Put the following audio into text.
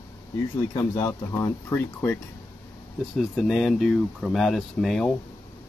Usually comes out to hunt pretty quick. This is the Nhandu chromatus male.